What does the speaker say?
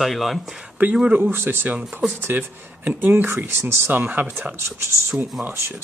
Saline, but you would also see on the positive an increase in some habitats such as salt marshes.